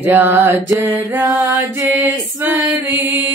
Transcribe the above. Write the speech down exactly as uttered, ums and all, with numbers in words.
Rajarajeshwari.